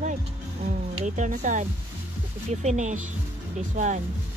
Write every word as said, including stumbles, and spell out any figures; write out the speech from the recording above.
Right. Mm, later na sad. If you finish this one.